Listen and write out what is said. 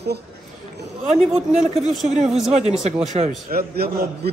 Они вот меня на ковер все время вызывать, я не соглашаюсь. Я думал, будет.